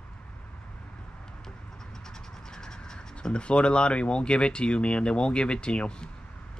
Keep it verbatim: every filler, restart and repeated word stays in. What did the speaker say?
So the Florida Lottery won't give it to you, man. They won't give it to you.